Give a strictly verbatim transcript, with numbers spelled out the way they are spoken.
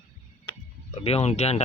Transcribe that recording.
તો બેહું ધ્યાન.